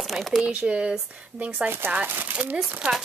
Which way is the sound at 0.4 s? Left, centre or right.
Right.